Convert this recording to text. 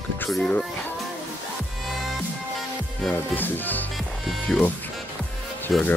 Gacuriro. Yeah, this is the view of Kibagabaga.